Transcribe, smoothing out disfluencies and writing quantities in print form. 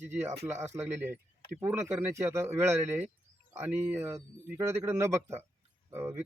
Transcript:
जी आपला आस लागलेली आहे ती पूर्ण करण्याची आता वेळ आलेली आहे आणि इकडं तिकडं न बघता.